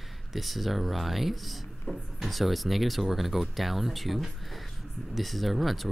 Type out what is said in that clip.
This is our rise, and so it's negative, so we're going to go down 2. This is our run, so